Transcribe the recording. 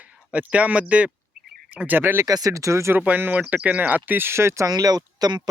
त्यामध्ये gibberellic acid 00.1 टक्क्याने अतिशय चांगल्या उत्तम.